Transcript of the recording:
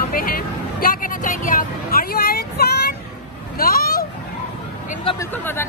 पे हैं, क्या कहना चाहेंगे आप? Are you having fun? No? इनको बिल्कुल मजा।